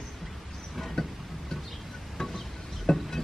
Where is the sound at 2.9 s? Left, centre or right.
Left.